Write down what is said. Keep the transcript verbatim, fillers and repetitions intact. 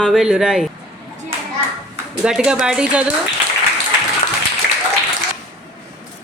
వెళ్ళు రాయి. గట్టిగా బయటికి చదువు.